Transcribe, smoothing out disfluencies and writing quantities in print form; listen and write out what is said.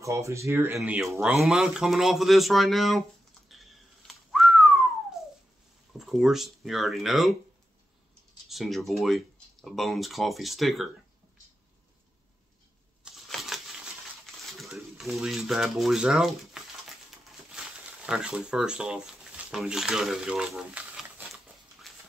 Coffees here, and the aroma coming off of this right now. Of course, you already know. Send your boy a Bones Coffee sticker. Go ahead and pull these bad boys out. Actually, first off, let me just go ahead and go over them.